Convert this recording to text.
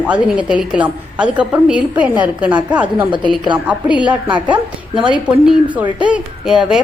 அது நீங்கள் தெளிக்கலாம். அதுக்கப்புறம் இழுப்பு எண்ணெய் இருக்குனாக்கா அது நம்ம தெளிக்கலாம். அப்படி இல்லாட்டினாக்கா இந்த மாதிரி பொன்னின்னு சொல்லிட்டு.